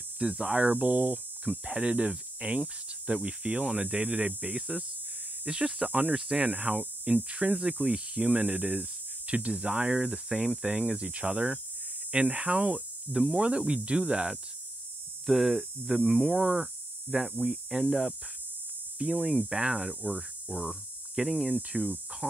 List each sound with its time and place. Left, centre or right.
0.2 s speech: centre
0.7 s hum: right
1.5 s speech: right
13.1 s speech: centre
13.4 s speech: right
15.2 s speech: centre
17.1 s speech: right
17.5 s speech: centre
20.0 s hum: right
21.2 s speech: centre